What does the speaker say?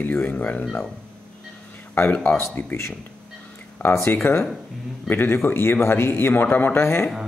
Ilioinguinal nerve. I will ask the patient. Shekhar बेटे देखो, ये भारी, ये मोटा मोटा है।